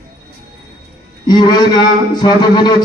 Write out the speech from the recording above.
ఈ రోజున స్వాతంత్ర.